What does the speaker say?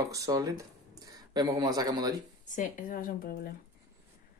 Rock Solid. Vemos cómo la sacamos de allí. Sí, eso va a ser un problema.